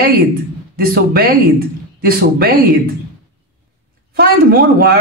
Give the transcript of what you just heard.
Disobeyed, disobeyed. Find more.